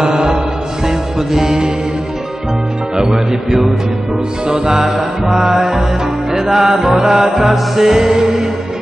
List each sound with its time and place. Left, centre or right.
0.0 s music: right
3.0 s speech: right
4.5 s music: centre